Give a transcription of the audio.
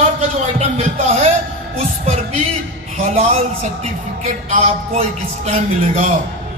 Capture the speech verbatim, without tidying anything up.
का जो आइटम मिलता है उस पर भी हलाल सर्टिफिकेट आपको एक स्टैम्प मिलेगा।